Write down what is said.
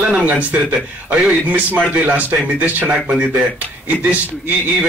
ನಮ್ಗೆ ಅನ್ಸ್ತಿರುತ್ತೆ, ಅಯ್ಯೋ ಇದ್ ಮಿಸ್ ಮಾಡಿದ್ವಿ ಲಾಸ್ಟ್ ಟೈಮ್, ಇದೆಷ್ಟು ಚೆನ್ನಾಗಿ ಬಂದಿದೆ, ಇದಿಷ್ಟು ಈ.